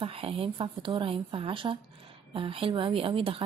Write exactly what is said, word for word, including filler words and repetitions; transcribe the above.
هينفع فطار، هينفع عشاء، حلو قوي قوي. دخلت.